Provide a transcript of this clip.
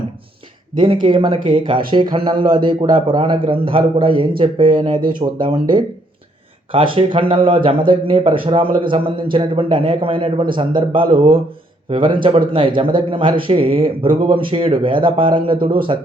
దీనికి మనకి కాశీఖండంలో అది కూడా పురాణ గ్రంథాలు కూడా ఏం చెప్పాయి అనేది చూద్దామండి. కాశీఖండంలో జమదగ్ని పరశురాములకు సంబంధించినటువంటి అనేకమైనటువంటి సందర్భాలు వివరించబడుతున్నాయి. జమదగ్ని మహర్షి భృగువంశీయుడు, వేద పారంగతుడు,